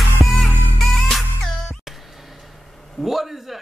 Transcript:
What is up,